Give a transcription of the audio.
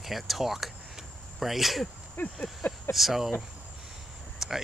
Can't talk, right? So,